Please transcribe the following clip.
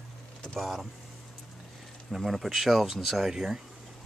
At the bottom. And I'm going to put shelves inside here.